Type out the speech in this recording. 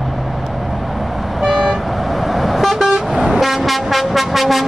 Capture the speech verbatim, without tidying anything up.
(no speech)